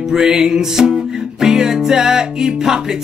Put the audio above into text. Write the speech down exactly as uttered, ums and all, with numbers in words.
Brings. Be a dirty puppet.